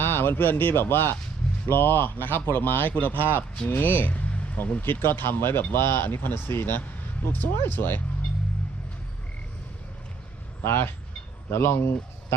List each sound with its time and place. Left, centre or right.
0.0 s speech: left
10.6 s speech: left